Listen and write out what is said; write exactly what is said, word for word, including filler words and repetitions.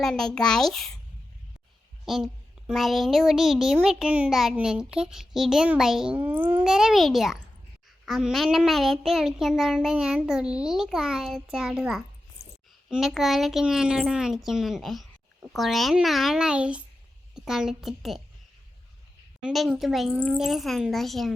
അല്ലേ ഗൈസ്? മഴേന്റെ കൂടെ ഇടിയും വെട്ടുന്നുണ്ടായിരുന്നു. എനിക്ക് ഇടിയും ഭയങ്കര പേടിയാ. അമ്മ എന്നെ മഴയത്ത് കളിക്കുന്നതുകൊണ്ട് ഞാൻ തുള്ളി ചാടുക. എന്റെ കോലൊക്കെ ഞാനിവിടെ കാണിക്കുന്നുണ്ട്. കുറേ നാളായി കളിച്ചിട്ട്, അതുകൊണ്ട് എനിക്ക് ഭയങ്കര സന്തോഷമാണ്.